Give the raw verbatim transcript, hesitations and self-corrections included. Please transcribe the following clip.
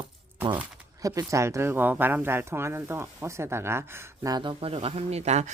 뭐 햇빛 잘 들고 바람 잘 통하는 곳에다가 놔둬 보려고 합니다.